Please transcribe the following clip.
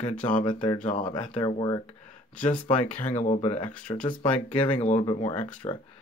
Good job at their job, at their work, just by caring a little bit extra, just by giving a little bit more extra.